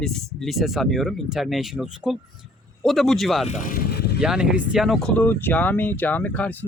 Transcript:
Lise sanıyorum. International School. O da bu civarda. Yani Hristiyan okulu, cami, cami karşısında.